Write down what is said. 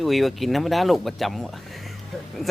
อุ้ยว่ากิ๋นธรรมดาลูกบ่จ๋ำอะ